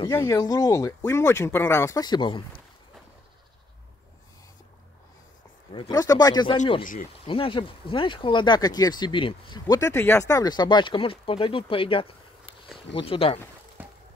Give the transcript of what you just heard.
Я ел роллы. Им очень понравилось. Спасибо вам. Это просто батя замерз. У нас же, знаешь, холода какие в Сибири. Вот это я оставлю собачкам. Может, подойдут, поедят. Вот сюда.